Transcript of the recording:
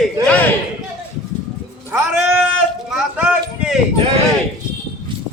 Bharat Mata key.